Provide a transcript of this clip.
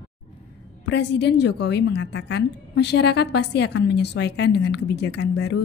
Presiden Jokowi mengatakan masyarakat pasti akan menyesuaikan dengan kebijakan baru.